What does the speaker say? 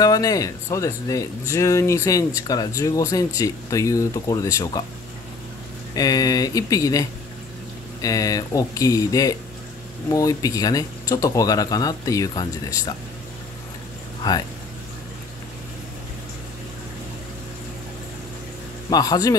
はね、そうですね、12センチから15センチというところでしょうか。1匹ね、大きいで、もう1匹がね、ちょっと小柄かなっていう感じでした。はい。まあ、初め